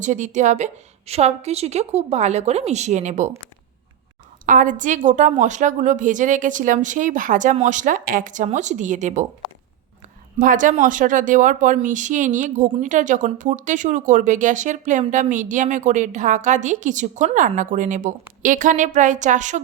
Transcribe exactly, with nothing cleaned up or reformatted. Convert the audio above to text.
দিতে হবে। সব কিছুকে খুব ভালো করে মিশিয়ে নেব। আর যে গোটা মশলাগুলো ভেজে রেখেছিলাম সেই ভাজা মশলা এক চামচ দিয়ে দেব। ভাজা মশলাটা দেওয়ার পর মিশিয়ে নিয়ে ঘুগনিটা যখন ফুটতে শুরু করবে, গ্যাসের ফ্লেমটা মিডিয়ামে করে ঢাকা দিয়ে কিছুক্ষণ রান্না করে নেব। এখানে প্রায় চারশো।